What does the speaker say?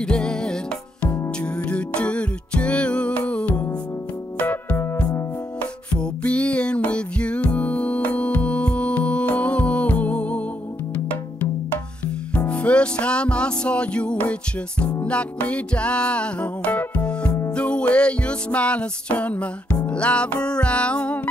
Do, do, do, do, do. For being with you. First time I saw you, it just knocked me down. The way you smile has turned my life around.